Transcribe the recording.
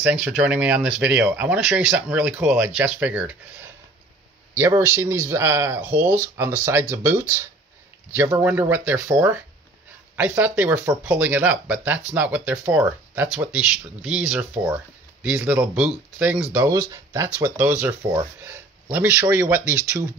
Thanks for joining me on this video. I want to show you something really cool I just figured. You ever seen these holes on the sides of boots? Did you ever wonder what they're for? I thought they were for pulling it up, but that's not what they're for. That's what these are for. These little boot things, those, that's what those are for. Let me show you what these two